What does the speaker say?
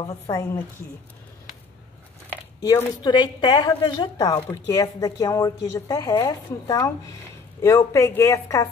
Saindo aqui. E eu misturei terra vegetal, porque essa daqui é uma orquídea terrestre, então eu peguei as